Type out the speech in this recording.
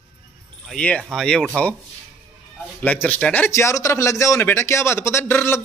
ये, हाँ, ये उठाओ लेक्चर स्टैंड। अरे चारों तरफ लग जाओ ना बेटा, क्या बात, पता डर।